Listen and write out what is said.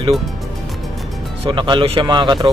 Low. So naka-low siya mga katropa.